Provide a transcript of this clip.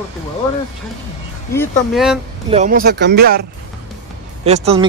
Amortiguadores. Y también le vamos a cambiar estas.